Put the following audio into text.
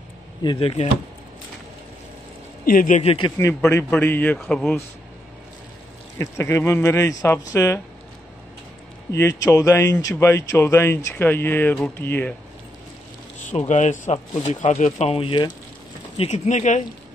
ये देखें, ये देखिए कितनी बड़ी बड़ी ये खबूस। ये तकरीबन मेरे हिसाब से ये 14 inch by 14 inch का ये रोटी है। सो गाइस आपको दिखा देता हूँ। ये कितने का है?